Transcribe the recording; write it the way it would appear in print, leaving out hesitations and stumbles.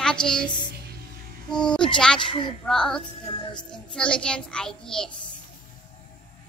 Judges who judge who brought the most intelligent ideas.